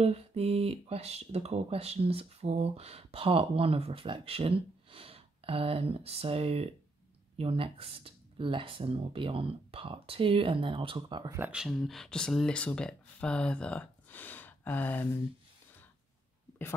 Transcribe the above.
Of the core questions for part one of reflection. So your next lesson will be on part two, and then I'll talk about reflection just a little bit further. If